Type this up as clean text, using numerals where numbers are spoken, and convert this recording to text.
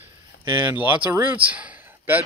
And lots of roots. Bad.